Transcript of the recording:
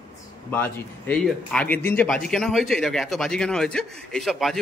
বাজি এই আগের দিন যে বাজি কেনা হয়েছে, এই দেখো এত বাজি কেনা হয়েছে, এইসব বাজি।